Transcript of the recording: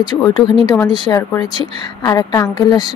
ওইটুখানি তোমাদের শেয়ার করেছি। আর একটা আঙ্কেল।